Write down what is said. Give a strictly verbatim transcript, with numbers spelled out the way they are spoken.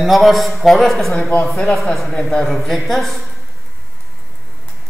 Noves coses que se li poden fer a les classes orientades a objectes.